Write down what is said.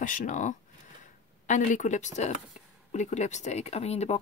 Professional and a liquid lipstick. I mean, the box.